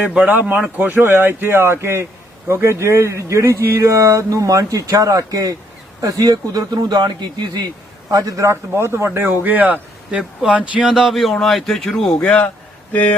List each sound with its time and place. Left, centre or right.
0.0 s speech: centre; by 7.6 s right
8.1 s a man's voice: right; by 12.3 s centre
12.9 s speech: centre